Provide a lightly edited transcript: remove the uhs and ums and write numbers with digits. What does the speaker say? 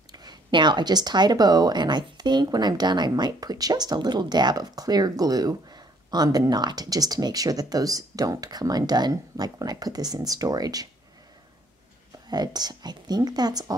Now I just tied a bow, and I think when I'm done I might put just a little dab of clear glue on the knot just to make sure that those don't come undone, like when I put this in storage. But I think that's all.